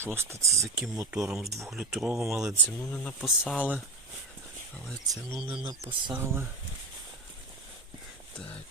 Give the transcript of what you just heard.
Шоста, це з яким мотором? З двохлітровим, але ціну не написали. Але ціну не написали. Так.